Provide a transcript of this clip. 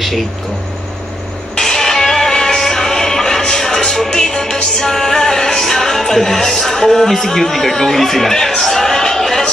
Shade ko. The best. Oh, may security guard. Nahuli sila.